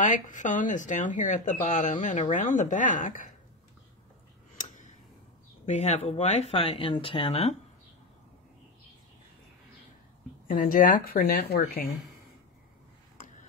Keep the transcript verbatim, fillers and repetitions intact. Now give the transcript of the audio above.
Microphone is down here at the bottom, and around the back we have a Wi-Fi antenna and a jack for networking.